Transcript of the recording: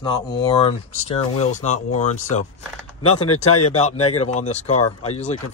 Not worn, steering wheel's not worn, so nothing to tell you about negative on this car. I usually can